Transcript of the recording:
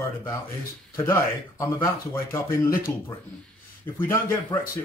Worried about is today I'm about to wake up in Little Britain. If we don't get Brexit